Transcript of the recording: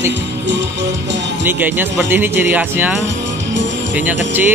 Ini gate-nya seperti ini ciri khasnya. Gate-nya kecil.